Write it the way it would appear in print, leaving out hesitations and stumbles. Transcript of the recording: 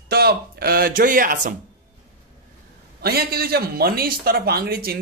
તો જોઈએ આ સમ. અહીંયા કીધું છે, મનીષ તરફ આંગળી.